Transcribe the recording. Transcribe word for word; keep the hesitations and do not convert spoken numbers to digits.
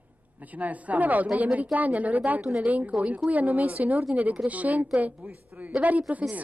Una volta gli americani hanno redatto un elenco in cui hanno messo in ordine decrescente le varie professioni.